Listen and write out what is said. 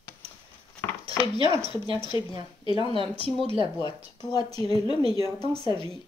Très bien, très bien, très bien. Et là, on a un petit mot de la boîte pour attirer le meilleur dans sa vie.